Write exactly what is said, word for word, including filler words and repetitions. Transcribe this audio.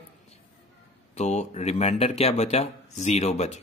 तो रिमाइंडर क्या बचा, जीरो बच।